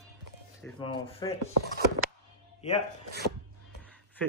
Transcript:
See if my one fits. Yep. Fits.